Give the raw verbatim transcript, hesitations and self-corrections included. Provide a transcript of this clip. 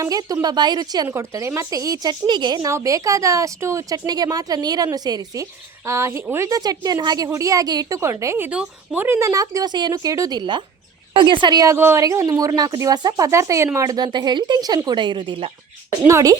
ನಮಗೆ ತುಂಬ ಬಾಯಿ ರುಚಿಯನ್ನು ಕೊಡ್ತದೆ. ಮತ್ತು ಈ ಚಟ್ನಿಗೆ ನಾವು ಬೇಕಾದಷ್ಟು ಚಟ್ನಿಗೆ ಮಾತ್ರ ನೀರನ್ನು ಸೇರಿಸಿ ಉಳಿದ ಚಟ್ನಿಯನ್ನು ಹಾಗೆ ಹುಡಿಯಾಗಿ ಇಟ್ಟುಕೊಂಡ್ರೆ ಇದು ಮೂರರಿಂದ ನಾಲ್ಕು ದಿವಸ ಏನು ಕೆಡುವುದಿಲ್ಲ. ಆರೋಗ್ಯ ಸರಿಯಾಗುವವರೆಗೆ ಒಂದು ಮೂರು ನಾಲ್ಕು ದಿವಸ ಪದಾರ್ಥ ಏನು ಮಾಡುದು ಅಂತ ಹೇಳಿ ಟೆನ್ಷನ್ ಕೂಡ ಇರುವುದಿಲ್ಲ. ನೋಡಿ.